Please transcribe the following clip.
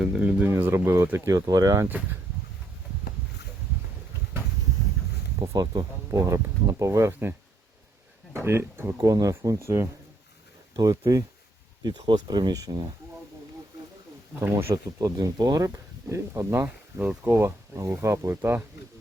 Людині зробили отакий от варіантик. По факту погреб на поверхні і виконує функцію плити під хозприміщення. Тому що тут один погреб і одна додаткова глуха плита.